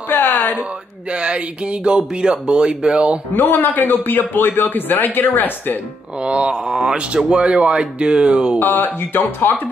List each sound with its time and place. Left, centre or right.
0.1 s a sound: left
1.1 s speech: right
3.3 s speech: left
3.8 s speech: left
6.2 s speech: right
8.5 s speech: left